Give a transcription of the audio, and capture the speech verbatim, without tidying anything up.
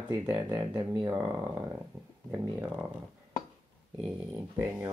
De, de, del mio, del mio impegno.